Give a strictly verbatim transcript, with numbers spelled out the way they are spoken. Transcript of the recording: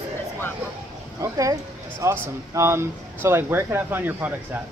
As well. Okay, that's awesome. Um, so like, where can I find your products at?